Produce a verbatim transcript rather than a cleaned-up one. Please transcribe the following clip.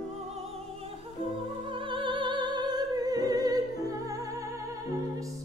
Our happiness.